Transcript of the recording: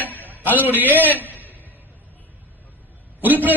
அதனுடைய உறுப்பினர்.